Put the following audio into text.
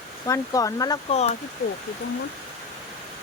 วันก่อนมะละกอที่ปลูกอยู่ตรงนู้น